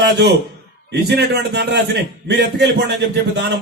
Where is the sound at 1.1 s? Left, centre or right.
Right.